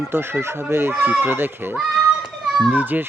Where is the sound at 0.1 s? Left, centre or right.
Right.